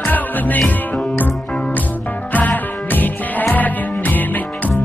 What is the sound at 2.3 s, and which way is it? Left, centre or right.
Music, left.